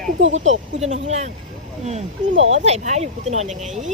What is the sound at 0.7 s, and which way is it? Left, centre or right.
Speech, right.